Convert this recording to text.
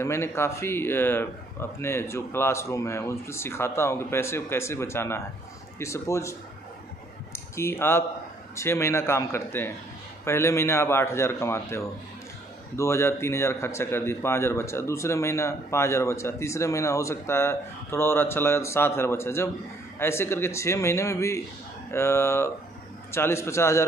मैंने काफ़ी अपने जो क्लासरूम है उन पर सिखाता हूँ कि पैसे को कैसे बचाना है। कि सपोज कि आप 6 महीना काम करते हैं, पहले महीने आप 8,000 कमाते हो, 2,000 3,000 खर्चा कर दिए, 5,000 बचा। दूसरे महीना 5,000 बचा, तीसरे महीना हो सकता है थोड़ा और अच्छा लगा तो 7,000 बचा। जब ऐसे करके 6 महीने में भी 40-50 हज़ार।